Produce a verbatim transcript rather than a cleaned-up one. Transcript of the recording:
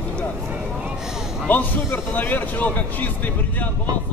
Он Шуберта наверчивал, как чистый бриллиант, бывал.